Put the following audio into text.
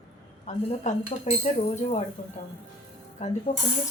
అందులో కందిపప్పు అయితే రోజు వాడుకుంటాము. కందిపప్పుని.